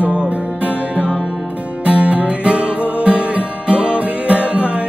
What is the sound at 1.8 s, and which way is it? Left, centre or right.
Music, right.